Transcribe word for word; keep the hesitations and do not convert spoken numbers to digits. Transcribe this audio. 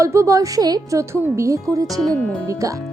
অল্প বয়সে প্রথম বিয়ে করেছিলেন মল্লিকা।